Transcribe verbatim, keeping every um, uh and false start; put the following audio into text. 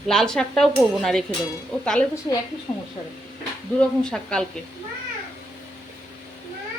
লাল শাকটাও করবো না, রেখে দেবো। ও তাহলে তো সেই একই সমস্যা রে, দুরকম শাক কালকে।